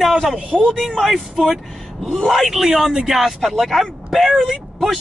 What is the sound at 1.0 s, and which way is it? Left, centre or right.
Speech, centre.